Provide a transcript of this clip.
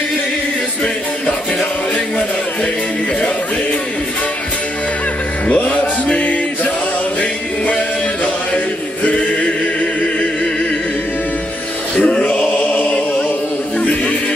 Release me, love me, darling, when I think of thee. Love me, darling, when I think of thee.